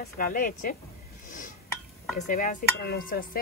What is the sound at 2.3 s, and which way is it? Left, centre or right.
A woman's voice, left.